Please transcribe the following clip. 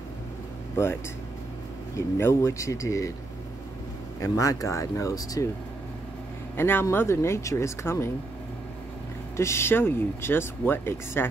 But you know what you did. And my God knows too. And now Mother Nature is coming to show you just what exactly.